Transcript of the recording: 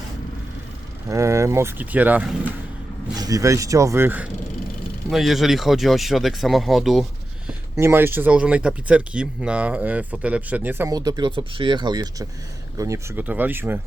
Moskitiera drzwi wejściowych. No i jeżeli chodzi o środek samochodu, nie ma jeszcze założonej tapicerki na fotele przednie. Samochód dopiero co przyjechał, jeszcze go nie przygotowaliśmy.